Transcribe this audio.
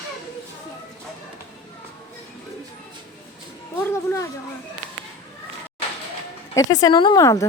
Orada bunu alacağım. Efe sen onu mu aldın?